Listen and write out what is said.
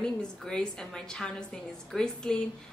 My name is Grace and my channel's name is Gracelyn.